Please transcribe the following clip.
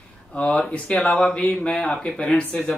और इसके अलावा भी मैं आपके पेरेंट्स से जब